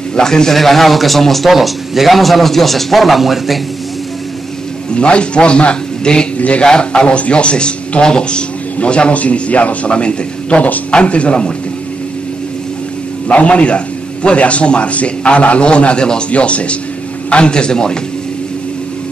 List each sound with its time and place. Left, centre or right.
0.1 s a man's voice: left
0.6 s a man's voice: centre
4.9 s a man's voice: left
6.3 s speech: left
6.6 s a man's voice: left
9.1 s a man's voice: left
9.8 s a man's voice: left
13.3 s a man's voice: left
17.3 s a man's voice: left